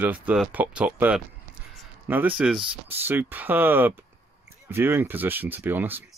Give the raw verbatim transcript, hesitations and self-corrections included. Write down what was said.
Of the Poptop bed. Now this is superb viewing position, to be honest.